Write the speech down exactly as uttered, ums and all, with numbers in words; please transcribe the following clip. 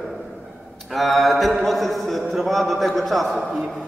Ten proces trwa do tego czasu i